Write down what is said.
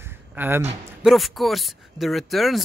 But of course, the returns